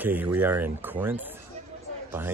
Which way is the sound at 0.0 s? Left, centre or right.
Centre.